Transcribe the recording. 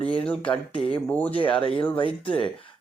கட்டி பூஜை அறையில் வைத்து.